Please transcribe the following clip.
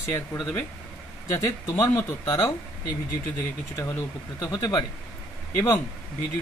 Share করে দেবে, যাতে তোমার মতো তারাও এই ভিডিওটি দেখে কিছুটা হলেও উপকৃত হতে পারে। এবং ভিডিও।